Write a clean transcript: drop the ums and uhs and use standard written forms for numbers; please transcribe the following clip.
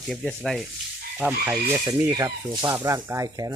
เจ็บอยาสได้ ความไข้อยาสมีครับ สุขภาพร่างกายแข็ง